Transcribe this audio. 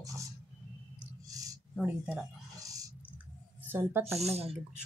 ನೋಡಿ, ಈ ಥರ ಸ್ವಲ್ಪ ತಣ್ಣಗಾಗಿದೆ.